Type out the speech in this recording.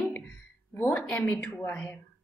वो एमिट हुआ है।